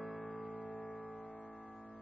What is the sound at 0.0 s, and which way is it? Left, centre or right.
Music, centre.